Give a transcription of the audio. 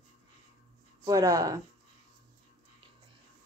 But